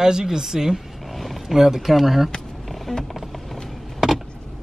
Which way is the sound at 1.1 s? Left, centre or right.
Centre.